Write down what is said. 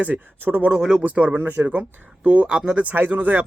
আছে, ছোট বড় হলেও বুঝতে পারবেন না সেরকম। তো আপনাদের সাইজ অনুযায়ী।